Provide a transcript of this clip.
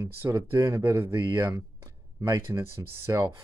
Sort of doing a bit of the maintenance himself.